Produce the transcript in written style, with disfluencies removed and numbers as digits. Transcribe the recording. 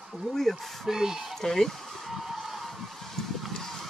הוא יפה. תראי.